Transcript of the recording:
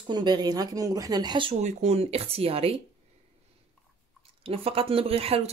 تكونوا باغيينها، كما نقولوا حنا الحشو يكون اختياري. أنا فقط نبغي حلوة.